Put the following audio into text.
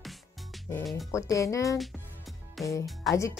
네, 꽃대는 네, 아직.